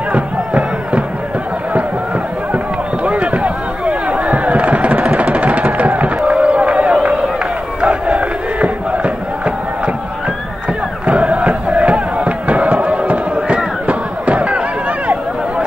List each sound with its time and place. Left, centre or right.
0.1 s music: right
2.5 s a sound: right
7.8 s crowd: right
11.1 s crowd: right
13.8 s chatter: right